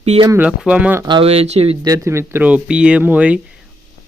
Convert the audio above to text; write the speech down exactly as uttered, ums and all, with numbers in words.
PM લખવામાં આવે છે. વિદ્યાર્થી મિત્રો, પીએમ હોય.